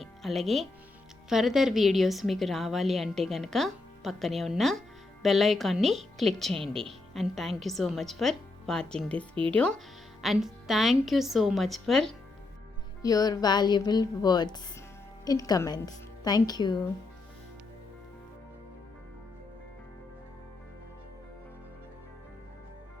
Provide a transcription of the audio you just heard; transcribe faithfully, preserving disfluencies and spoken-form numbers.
అలాగే further videos మీకు రావాలి అంటే కనుక పక్కనే ఉన్న బెల్ ఐకాన్ని క్లిక్ చేయండి. And thank you so much for watching this video and thank you so much for your valuable words in comments. Thank you.